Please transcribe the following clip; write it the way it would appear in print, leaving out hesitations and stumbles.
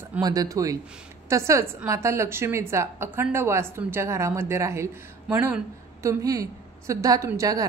मदत होईल. तसंच माता लक्ष्मीचा अखंड वास तुमच्या घरामध्ये राहील, म्हणून तुम्ही सुद्धा तुमच्या घरात.